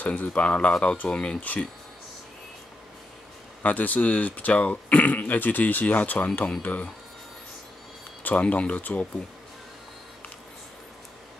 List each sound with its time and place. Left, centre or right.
0.0 s speech: left
1.4 s speech: left
3.6 s speech: left
8.4 s speech: left